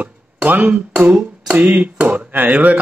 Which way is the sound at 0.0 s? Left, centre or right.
Right.